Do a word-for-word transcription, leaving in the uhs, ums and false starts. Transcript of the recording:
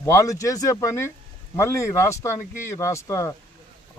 వాళ్ళు చేసే పని మళ్ళీ రాష్ట్రానికి, రాష్ట్ర.